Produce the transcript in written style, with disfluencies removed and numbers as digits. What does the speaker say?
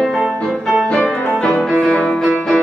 (no speech)